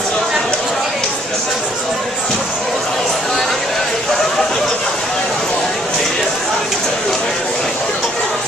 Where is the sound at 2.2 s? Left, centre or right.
Centre.